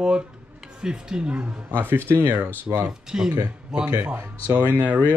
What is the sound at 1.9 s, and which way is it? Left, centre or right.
Speech, right.